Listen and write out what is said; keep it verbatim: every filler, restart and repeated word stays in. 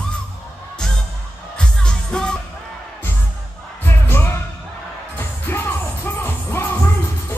Come on, come on,